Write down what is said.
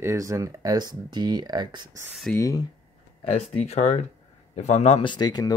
Is an SDXC SD card. If I'm not mistaken,